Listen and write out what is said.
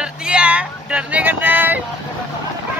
डरती है, डरने का नहीं।